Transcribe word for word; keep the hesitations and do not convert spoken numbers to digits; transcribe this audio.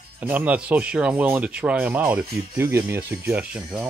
And I'm not so sure I'm willing to try them out if you do give me a suggestion. I don't